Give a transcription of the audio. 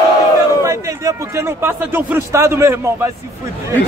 Você não vai entender porque não passa de um frustrado, meu irmão. Vai se fuder.